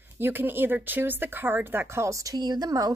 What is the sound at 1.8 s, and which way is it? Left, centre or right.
Speech, right.